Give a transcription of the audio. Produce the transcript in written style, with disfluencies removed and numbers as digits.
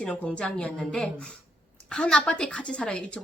공장이었는데 한 아파트에 같이 살아요. 1층.